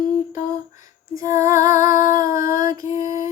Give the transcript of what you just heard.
জাগে।